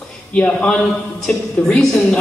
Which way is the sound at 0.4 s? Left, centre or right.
Centre.